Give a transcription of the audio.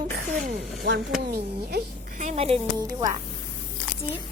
ขึ้นวันพรุ่งนี้ เอ้ยให้มาเดือนนี้ดีกว่า จิ๊บ